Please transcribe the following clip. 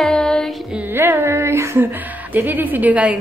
Yeay. Jadi di video kali